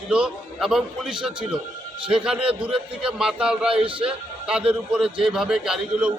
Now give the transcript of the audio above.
ছিল এবং পুলিশও ছিল। সেখানে দূরের থেকে মাতালরা এসে তাদের উপরে যেভাবে গাড়িগুলো।